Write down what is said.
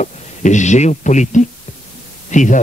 Géopolitique.